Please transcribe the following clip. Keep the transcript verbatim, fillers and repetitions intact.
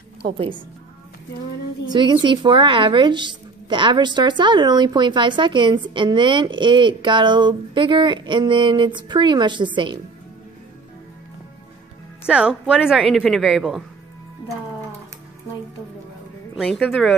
Hold please. So we can see for our average, the average starts out at only point five seconds, and then it got a little bigger, and then it's pretty much the same. So what is our independent variable? The length of the rotors. Length of the rotor.